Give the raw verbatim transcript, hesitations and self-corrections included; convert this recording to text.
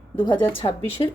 দু হাজার ছাব্বিশের।